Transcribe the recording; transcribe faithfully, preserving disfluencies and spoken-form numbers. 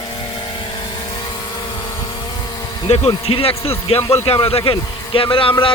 দেখুন, three Axis gimbal camera. দেখেন camera আমরা।